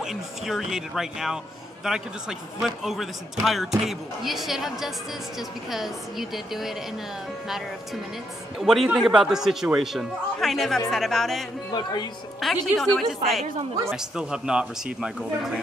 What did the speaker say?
Infuriated right now that I could just like flip over this entire table. You should have justice just because you did do it in a matter of 2 minutes. What do you think about this situation? Kind of upset about it. Look, are you... I actually don't know what to say. I still have not received my golden clam.